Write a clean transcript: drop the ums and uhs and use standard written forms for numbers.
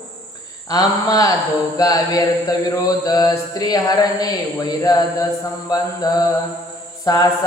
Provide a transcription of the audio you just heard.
आम्हा दोघा व्यर्थ विरोध, स्त्री हरणे वैरद संबंध. सासा.